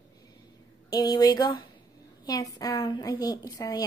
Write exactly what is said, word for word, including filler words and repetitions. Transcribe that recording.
Amy, you ready to go? Yes, um, I think so, yeah.